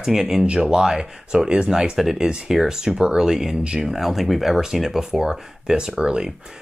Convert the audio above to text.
It in July, so it is nice that it is here super early in June. I don't think we've ever seen it before this early.